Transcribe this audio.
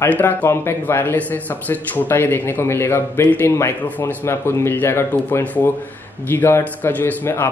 Ultra compact wireless है, सबसे छोटा ये देखने को मिलेगा। Built in microphone इसमें आपको मिल जाएगा। 2.4 गीगाहर्ट्ज़ का जो इसमें।